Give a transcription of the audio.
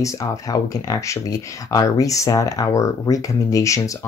Of how we can actually reset our recommendations.